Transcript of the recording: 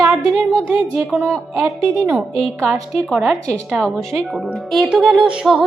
4 দিনের মধ্যে যে কোনো একটি দিনও এই কাজটি করার চেষ্টা অবশ্যই করুন। এ তো গেল সহজ।